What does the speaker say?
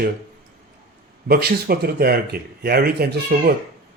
बक्षीसपत्र तयार केले. यावेळी त्यांच्यासोबत.